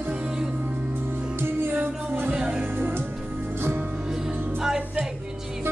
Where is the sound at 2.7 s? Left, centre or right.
Right.